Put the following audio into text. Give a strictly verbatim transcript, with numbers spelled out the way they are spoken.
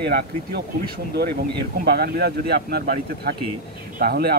এর আকৃতিও খুবই সুন্দর এবং এরকম বাগানবিলাস যদি আপনার বাড়িতে থাকে তাহলে।